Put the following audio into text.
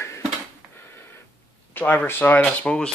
Driver's side, I suppose.